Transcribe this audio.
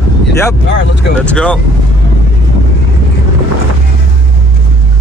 Yep. All right, let's go. Let's go.